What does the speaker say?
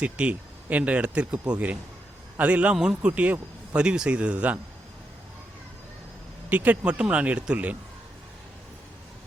City என்ற இடத்திற்கு போகிறேன். அதையெல்லாம் முன்கூட்டியே பதிவு செய்தது தான். டிக்கெட் மட்டும் நான் எடுத்துள்ளேன்.